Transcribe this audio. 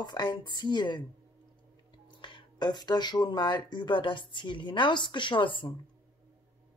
Auf ein Ziel. Öfter schon mal über das Ziel hinausgeschossen.